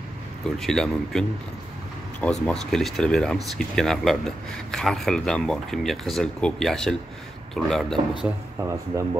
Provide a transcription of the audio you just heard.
Ko'rishinglar mumkin. Oz-moz kelishtirib beramiz скидка narxlarda. Har xilidan bor. Kimga qizil, ko'k, yashil turlaridan bo'lsa, hammasidan bor.